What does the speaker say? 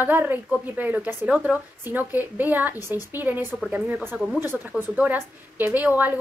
Agarre y copie y pegue lo que hace el otro, sino que vea y se inspire en eso, porque a mí me pasa con muchas otras consultoras que veo algo.